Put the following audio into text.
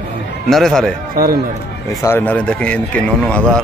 नरे सारे? सारे नर। ये सारे नरे देखें, इनके 9-9 हज़ार।